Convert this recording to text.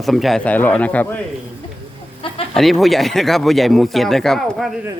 สมชายสายเลาะนะครับ อันนี้ผู้ใหญ่นะครับ ผู้ใหญ่หมู่7นะครับ